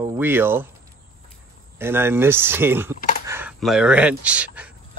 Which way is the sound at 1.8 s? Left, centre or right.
Centre.